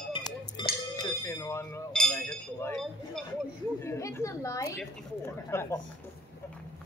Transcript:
You should have seen the one when I hit the light. You hit the light? 54.